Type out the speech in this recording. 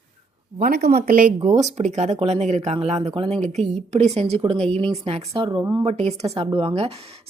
வணக்கம் மக்களே, கோஸ் பிடிக்காத குழந்தைங்க இருக்காங்களா? அந்த குழந்தைங்களுக்கு இப்படி செஞ்சு கொடுங்க. ஈவினிங் ஸ்நாக்ஸாக ரொம்ப டேஸ்ட்டாக சாப்பிடுவாங்க.